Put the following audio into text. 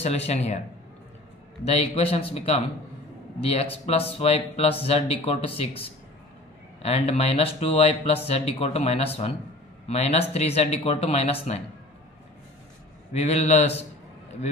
Solution here. The equations become the x plus y plus z equal to 6 and minus 2y plus z equal to minus 1, minus 3z equal to minus 9. We will